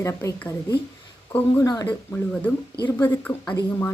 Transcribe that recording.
சிறப்பை கருதி கொங்கு நாடு முழுவதும் 20க்கும் அதிகமான.